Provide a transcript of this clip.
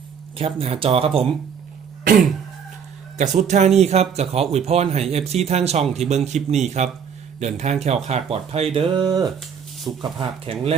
แคปหน้าจอครับผม กระสุดท่านี้ครับก็ขออวยพรให้ FC ทางช่องที่เบิ่งคลิปนี้ครับ เดินทางแคล้วคลาดปลอดภัยเด้อสุขภาพแข็งแรง